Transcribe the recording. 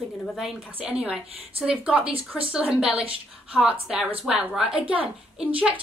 Thinking of a vein, Cassie. Anyway, so they've got these crystal embellished hearts there as well, right? Again, injecting